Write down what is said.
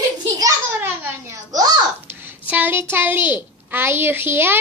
네가 돌아가냐고? 찰리, 찰리, are you here?